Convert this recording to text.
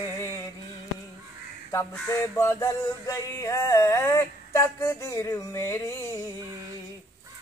तब से बदल गई है तकदीर मेरी।